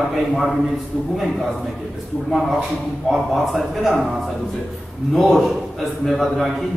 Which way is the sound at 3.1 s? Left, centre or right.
Centre.